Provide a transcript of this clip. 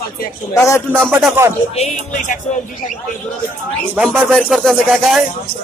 কাকা একটু নাম্বারটা কর। নাম্বার বের করতেছে কাকায়।